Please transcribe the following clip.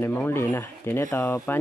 Hmoob Lis na, ces nej tau pab.